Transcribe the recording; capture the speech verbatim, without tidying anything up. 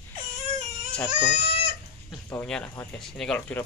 Jagung. Hmm, baunya enak banget guys. Ini kalau direbus.